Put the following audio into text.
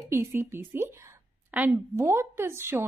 PCPC, and both is shown.